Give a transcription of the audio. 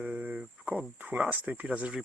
Około 12 pi razy drzwi.